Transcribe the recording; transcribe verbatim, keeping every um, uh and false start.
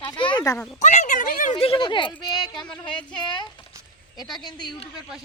দাঁড়ালো। বলবে কেমন হয়েছে। এটা কিন্তু ইউটিউবের পয়সা।